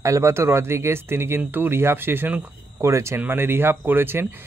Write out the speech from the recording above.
Alberto Rodriguez তিনি কিন্তু Rihab session করেছেন, মানে রিহাব করেছেন।